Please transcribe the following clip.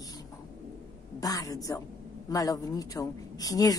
Zimą. Bardzo malowniczą, śnieżną.